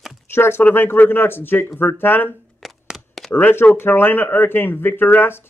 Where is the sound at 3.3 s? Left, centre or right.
Left.